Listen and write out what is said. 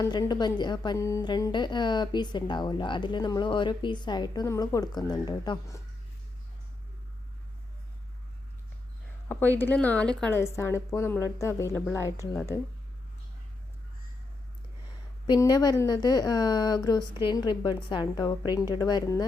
12 piece ഉണ്ടാവുമല്ലോ, അതിൽ നമ്മൾ ഓരോ പീസായിട്ടും നമ്മൾ കൊടുക്കുന്നുണ്ട് കേട്ടോ. അപ്പോൾ ഇതിൽ 4 കളേഴ്സാണ് ഇപ്പോൾ നമ്മളടുത്ത് അവൈലബിൾ ആയിട്ടുള്ളത്. പിന്നെ വരുന്നത് gross green ribbons ആണ് കേട്ടോ, പ്രിൻറ്റഡ് വരുന്ന.